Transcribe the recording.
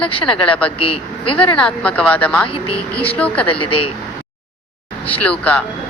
ಲಕ್ಷಣಗಳ ಬಗ್ಗೆ ವಿವರಣಾತ್ಮಕವಾದ ಮಾಹಿತಿ ಈ ಶ್ಲೋಕದಲ್ಲಿದೆ. ಶ್ಲೋಕ.